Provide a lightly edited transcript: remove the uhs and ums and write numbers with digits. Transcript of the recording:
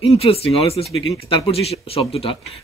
Interesting, honestly speaking. তারপর যে শব্দটা।